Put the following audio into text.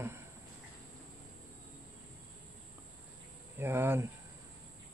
Yan.